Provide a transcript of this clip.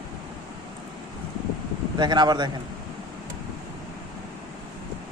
দেখেন, আবার দেখেন।